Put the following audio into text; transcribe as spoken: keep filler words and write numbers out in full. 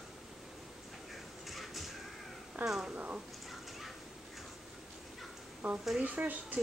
I don't know. Well, for these first two.